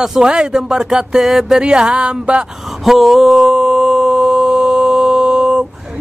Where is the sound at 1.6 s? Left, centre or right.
Right.